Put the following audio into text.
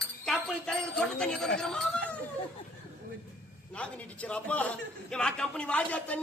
Company தலைவர் சொட்டு தண்ணி தந்துக்கிறமா. நாக்கு நீட்டிச்சிரப்பா. என் கம்பெனி வாஜா தண்ணி.